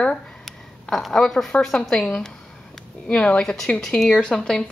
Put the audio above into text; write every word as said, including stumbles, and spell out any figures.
Uh, I would prefer something, you know, like a two T or something.